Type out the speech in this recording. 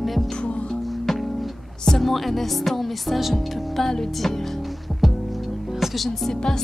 Même pour seulement un instant, mais ça, je ne peux pas le dire. Parce que je ne sais pas.